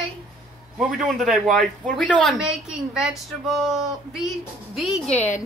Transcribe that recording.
What are we doing today, wife? What are we doing? Making vegetable, vegan.